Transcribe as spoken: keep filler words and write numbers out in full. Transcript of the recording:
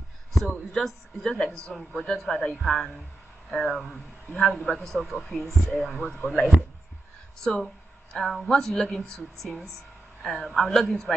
So it's just it's just like Zoom, but just the fact that you can um, you have the Microsoft Office um, what's it called, license. So uh, once you log into Teams, um, I'm logged into my.